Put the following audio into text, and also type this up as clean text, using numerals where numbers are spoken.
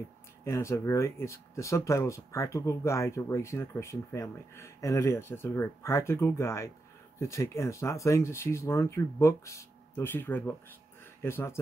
And the subtitle is A Practical Guide to Raising a Christian Family. And it is. It's a very practical guide to take, and it's not things that she's learned through books, though she's read books. It's not